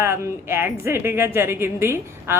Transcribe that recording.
యాక్సిడెంట్గా జరిగింది.